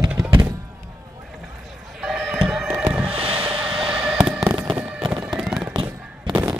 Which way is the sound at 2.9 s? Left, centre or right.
Right.